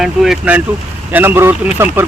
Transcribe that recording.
92892 या नंबरवर तुम्ही संपर्क.